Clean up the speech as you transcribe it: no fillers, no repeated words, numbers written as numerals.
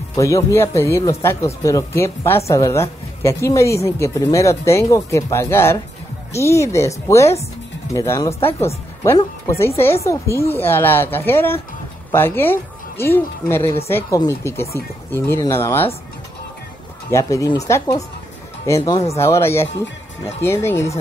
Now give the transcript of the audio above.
Pues yo fui a pedir los tacos, pero ¿qué pasa, verdad? Que aquí me dicen que primero tengo que pagar y después me dan los tacos. Bueno, pues hice eso, fui a la cajera, pagué y me regresé con mi tiquecito. Y miren nada más, ya pedí mis tacos. Entonces ahora ya aquí me atienden y dicen: